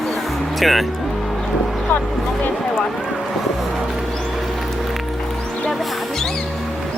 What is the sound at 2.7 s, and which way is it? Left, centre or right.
Speech, centre.